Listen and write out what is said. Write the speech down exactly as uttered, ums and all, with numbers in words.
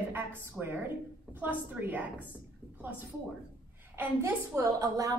X squared plus three x plus four. And this will allow